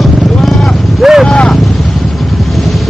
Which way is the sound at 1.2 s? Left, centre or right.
Centre.